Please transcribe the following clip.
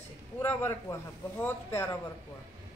पूरा वर्क हुआ है, बहुत प्यारा वर्क हुआ।